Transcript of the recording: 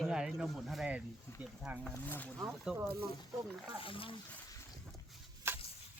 เมื่อได้นมบุญเท่าแรกสิเก็บทางเมื่อบุญ เอาตัวมาต้มก็เอามา